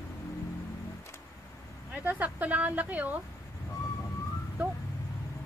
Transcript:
Ito, sakto lang ang laki, oh. Ito.